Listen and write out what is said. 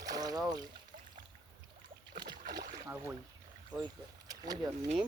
അതാ. അത് പോയി. പോയില്ല. മീൻ.